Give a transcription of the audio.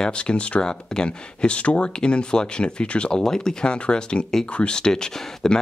Calfskin strap, again, historic in inflection. It features a lightly contrasting ecru stitch that